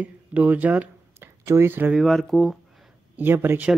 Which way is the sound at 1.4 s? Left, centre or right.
Right.